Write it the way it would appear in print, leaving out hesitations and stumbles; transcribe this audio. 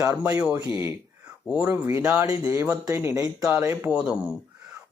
கர்மயோகி. ஒரு வினாடி தெய்வத்தை நினைத்தாலே போதும்.